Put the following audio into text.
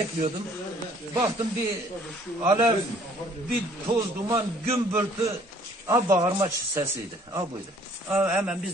Bekliyordum. Baktım bir alev, bir toz duman, gümbürtü, bağırma sesiydi. Buydu. Hemen biz.